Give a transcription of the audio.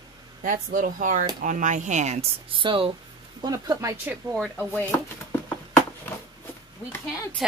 That's a little hard on my hands. So I'm going to put my chipboard away. We can